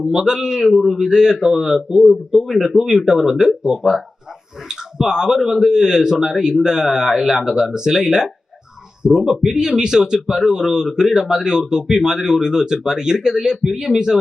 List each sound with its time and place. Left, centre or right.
0.0 s a man's voice: centre